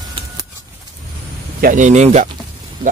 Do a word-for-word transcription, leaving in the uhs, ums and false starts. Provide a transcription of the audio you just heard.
Kayaknya ini enggak.